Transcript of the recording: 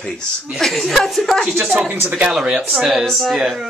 Piece. Yeah. That's right. She's just talking to the gallery upstairs. Sorry, yeah.